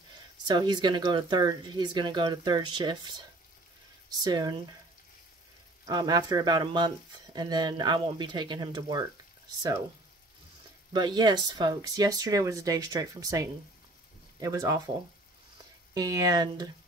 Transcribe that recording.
So he's going to go to third. He's going to go to third shift soon, after about a month, and then I won't be taking him to work. So, but yes, folks, yesterday was a day straight from Satan. It was awful. And